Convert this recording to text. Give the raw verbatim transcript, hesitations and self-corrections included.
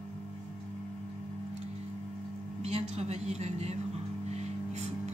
Bien travailler la lèvre. Il faut